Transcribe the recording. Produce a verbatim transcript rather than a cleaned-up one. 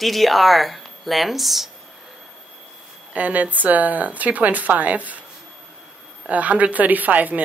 D D R lens, and it's uh, three point five, uh, hundred thirty-five millimeter.